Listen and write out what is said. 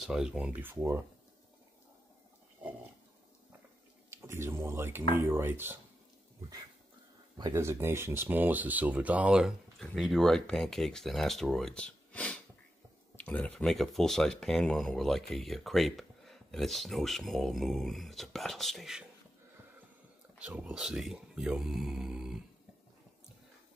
Size one before. These are more like meteorites, which my designation smallest is silver dollar, then meteorite pancakes, then asteroids. And then if I make a full-size pan one or like a crepe, then it's no small moon, it's a battle station. So we'll see. Yum.